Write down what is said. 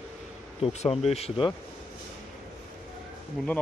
95 lira. Bundan.